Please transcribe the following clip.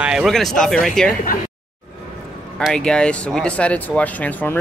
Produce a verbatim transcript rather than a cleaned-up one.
Alright, we're gonna stop it right there. Alright guys, so we decided to watch Transformers.